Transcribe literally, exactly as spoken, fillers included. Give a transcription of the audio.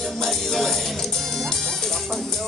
Marido ajeno.